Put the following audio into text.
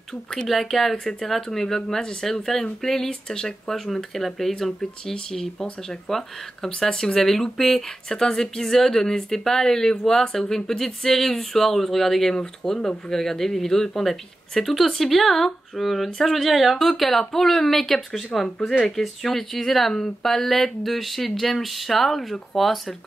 Tout pris de la cave, etc. Tous mes vlogmas, j'essaierai de vous faire une playlist à chaque fois. Je vous mettrai la playlist dans le petit si j'y pense à chaque fois. Comme ça, si vous avez loupé certains épisodes, n'hésitez pas à aller les voir. Ça vous fait une petite série du soir au lieu de regarder Game of Thrones, bah, vous pouvez regarder les vidéos de Pandapi. C'est tout aussi bien, hein. Je dis ça, je dis rien. Donc alors pour le make-up, parce que je sais qu'on va me poser la question, j'ai utilisé la palette de chez James Charles, je crois, celle que